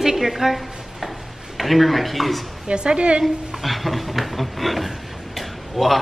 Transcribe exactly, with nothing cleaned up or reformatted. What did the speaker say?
Take your car. I didn't bring my keys. Yes, I did. Why?